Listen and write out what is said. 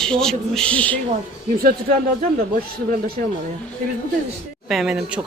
Çıkmış. Şey var. Yumuşatıcı falan da alacağım da boş işini falan taşıyamam oraya. Biz buradayız işte. Beğenmedim, çok.